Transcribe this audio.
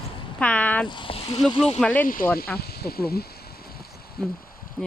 พาลูกๆมาเล่นก่อนเอาตกหลุม